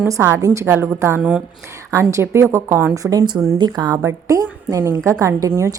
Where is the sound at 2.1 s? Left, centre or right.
Right.